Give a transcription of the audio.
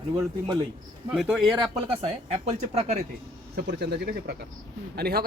आणि वरती मलई. म्हणजे तो एअर ॲपल कसा आहे, ॲपलचे प्रकार आहेत हे, सफरचंदाचे कसे प्रकार. आणि ह्या.